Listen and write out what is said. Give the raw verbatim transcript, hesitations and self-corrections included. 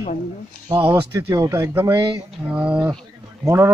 अवस्थित यो एउटा एकदमै मनोरम।